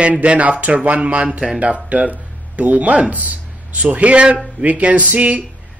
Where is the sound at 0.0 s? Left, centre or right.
Right.